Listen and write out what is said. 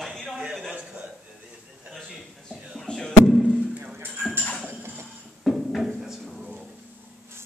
You don't have to do that. Yeah, it was cut. It did have Unless you just want to show us. Yeah, we got. That's gonna roll.